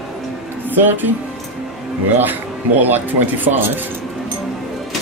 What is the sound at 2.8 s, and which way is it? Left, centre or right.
Speech, right.